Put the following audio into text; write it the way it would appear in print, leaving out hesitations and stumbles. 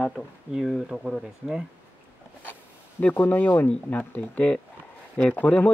というところですね。で、このようになっていて、これも。